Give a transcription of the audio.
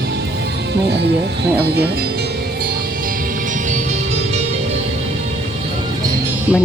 ไม่เอาเยอะ ไม่เอาเยอะ